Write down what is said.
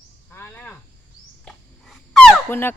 ขอบคุณนะ